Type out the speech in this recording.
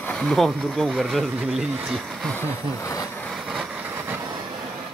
Но он в другом гараже, за ним лень идти.